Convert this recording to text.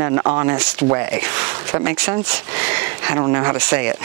An honest way. Does that make sense? I don't know how to say it.